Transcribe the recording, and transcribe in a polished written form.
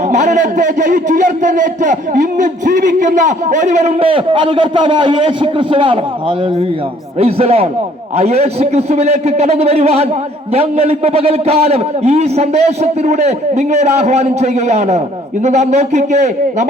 മരണത്തെ ജയിച്ചുയർത്തെഴുന്നേറ്റ് ഇന്ന് ജീവിക്കുന്ന ഒരുവനുണ്ട്. അത് കർത്താവായ യേശു ക്രിസ്തുവാണ്. Hallelujah. Praise the Lord. ആ യേശു ക്രിസ്തുവിലേക്ക് കടന്നു വരുവാൻ ഞങ്ങൾ ഇന്ന് പകൽക്കാലം ഈ സന്ദേശത്തിലൂടെ നിങ്ങളോട് ആഹ്വാനം ചെയ്യുകയാണ്. ഇന്ന് നാം നോക്കിക്കേ.